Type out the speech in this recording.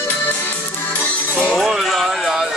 Oh là là.